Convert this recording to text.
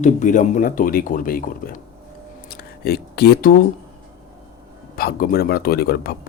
বিড়ম্বনা তৈরি করবেই করবে। এই কেতু ভাগ্য বিড়ম্বনা তৈরি করে।